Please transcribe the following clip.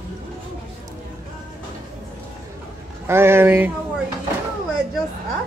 Hi, honey. How are you? I just